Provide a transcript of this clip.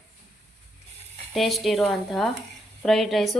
Taste ಇರುವಂತಹ fried rice.